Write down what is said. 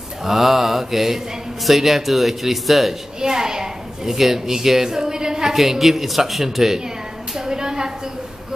Ah, okay. Anything. So you don't have to actually search. Yeah. You can So we don't have to you can give instruction to it. Yeah. So we don't have to go.